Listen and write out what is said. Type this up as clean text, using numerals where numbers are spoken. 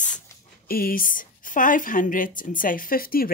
Is 500 and say 50.